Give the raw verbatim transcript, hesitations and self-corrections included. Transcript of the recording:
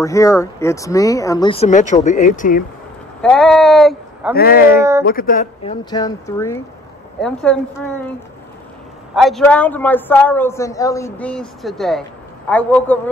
We're here. It's me and Lisa Mitchell, the A-Team. Hey, I'm here. hey, Look at that M ten three. M ten three. I drowned my sorrows in L E Ds today. I woke up.